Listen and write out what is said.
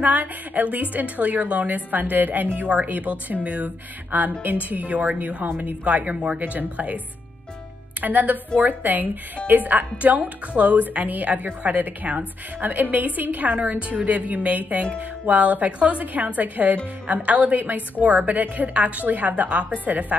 That, at least until your loan is funded and you are able to move into your new home and you've got your mortgage in place. And then the fourth thing is don't close any of your credit accounts. It may seem counterintuitive. You may think, well, if I close accounts, I could elevate my score, but it could actually have the opposite effect.